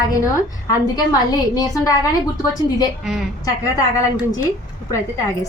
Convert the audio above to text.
తాగాను, అందుకే మళ్ళీ నీరసం రాగానే గుర్తుకొచ్చింది ఇదే, చక్కగా తాగాలనిపించి ఇప్పుడైతే తాగేసి.